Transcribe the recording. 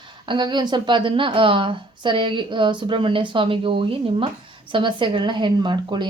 ಹಾಗಾಗಿ ಒಂದು ಸ್ವಲ್ಪ ಅದನ್ನು ಸರಿಯಾಗಿ ಸುಬ್ರಹ್ಮಣ್ಯ ಸ್ವಾಮಿಗೆ ಹೋಗಿ ನಿಮ್ಮ ಸಮಸ್ಯೆಗಳನ್ನ ಹೆಣ್ಣು ಮಾಡ್ಕೊಳ್ಳಿ.